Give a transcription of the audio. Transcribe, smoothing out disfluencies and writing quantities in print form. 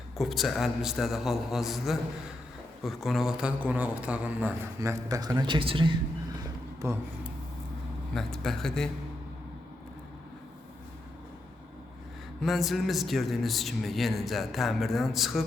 Kupça əlimizdədir hal-hazırda. Bu qonaq otağı, qonaq otağından mətbəxinə keçirik. Bu mətbəxidir. Mənzilimiz gördüyünüz kimi yenicə təmirdən çıxıb.